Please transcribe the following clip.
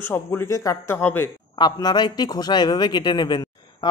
সবগুলিকে কাটতে হবে। আপনারা একটি খোসা এভাবে কেটে নেবেন।